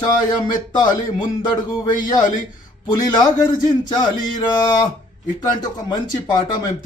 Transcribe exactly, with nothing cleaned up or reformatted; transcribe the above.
కాషాయమెత్తాలి, ముందడుగు వెయ్యాలి, పులిలా గర్జించాలిరా. ఇట్లాంటి ఒక మంచి పాట మేము.